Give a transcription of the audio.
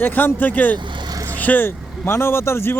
এখান থেকে সে মানবতার জীবন।